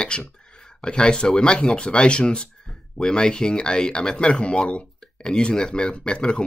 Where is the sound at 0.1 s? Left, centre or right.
Left.